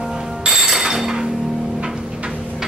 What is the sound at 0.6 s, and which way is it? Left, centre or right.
Music, centre.